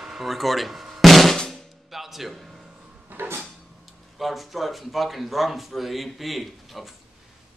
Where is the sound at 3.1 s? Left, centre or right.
Right.